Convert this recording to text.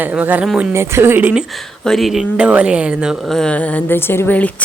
കാരണം മുന്നത്തെ വീടിന് ഒരു ഇരുണ്ട പോലെയായിരുന്നു, എന്താ വെച്ചാൽ ഒരു വെളിച്ചം.